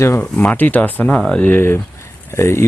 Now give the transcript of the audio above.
যে মাটিটা আছে না, যে।